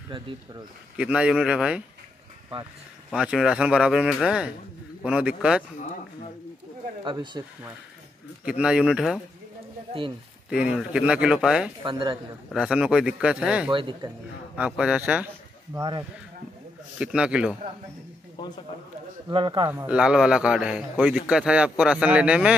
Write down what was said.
प्रदीप सरोज। कितना यूनिट है भाई? 5। 5 यूनिट। राशन बराबर मिल रहा है, कोनो दिक्कत? अभिषेक कुमार। कितना यूनिट है? 3। 3 यूनिट। कितना किलो पाए? 15 किलो। राशन में कोई दिक्कत है? कोई दिक्कत नहीं। आपका चाचा? भारत। कितना किलो? ललका हमारा। लाल वाला कार्ड है। कोई दिक्कत है आपको राशन लेने में?